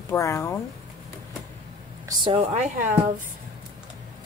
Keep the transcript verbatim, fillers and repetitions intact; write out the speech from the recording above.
Brown. So I have